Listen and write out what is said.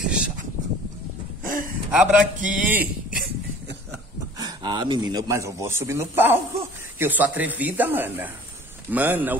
Abra aqui. Ah, menina, mas eu vou subir no palco, que eu sou atrevida, mana. Mana, o